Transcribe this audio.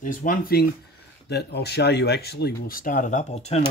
There's one thing that I'll show you actually. We'll start it up. I'll turn it